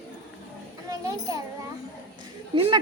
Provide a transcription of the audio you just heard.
ನಿನ್ನ.